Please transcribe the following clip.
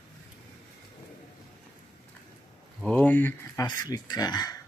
Home Africa.